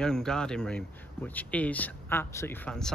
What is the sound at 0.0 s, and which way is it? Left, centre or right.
Speech, centre.